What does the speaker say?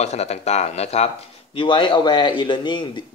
ขนาดต่างๆนะครับ Device Aware e-learning.